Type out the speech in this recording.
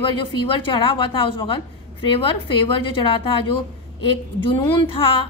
जो फीवर चढ़ा हुआ था उस वक्त, फेवर जो चढ़ा था, जो एक जुनून था।